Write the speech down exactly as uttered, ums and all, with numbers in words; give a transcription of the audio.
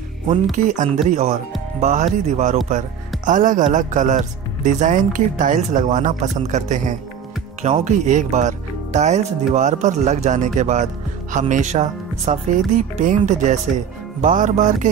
उनकी अंदरी और बाहरी दीवारों पर अलग अलग कलर्स डिज़ाइन की टाइल्स लगवाना पसंद करते हैं, क्योंकि एक बार टाइल्स दीवार पर लग जाने के बाद हमेशा सफ़ेदी पेंट जैसे बार बार के।